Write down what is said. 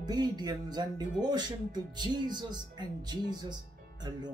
Obedience and devotion to Jesus and Jesus alone.